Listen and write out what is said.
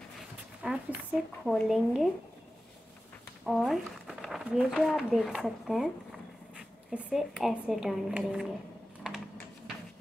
आप इसे खोलेंगे और ये जो आप देख सकते हैं इसे ऐसे टर्न करेंगे।